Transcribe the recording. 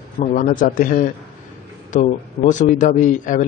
मंगवाना चाहते हैं तो वो सुविधा भी अवेलेबल।